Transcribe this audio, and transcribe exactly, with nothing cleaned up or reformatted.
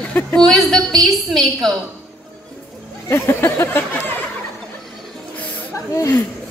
Who is the peacemaker?